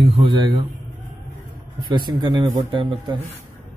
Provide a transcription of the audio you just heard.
हो जाएगा। फ्लशिंग करने में बहुत टाइम लगता है।